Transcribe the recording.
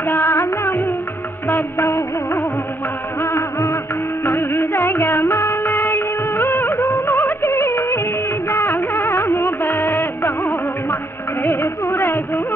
జాలము బద్దమా మందయమలయుముఖి జాలము బద్దమా. Tripura.